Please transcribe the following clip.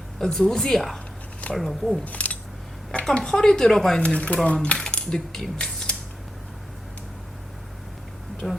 조지아 컬러고 약간 펄이 들어가 있는 그런 느낌.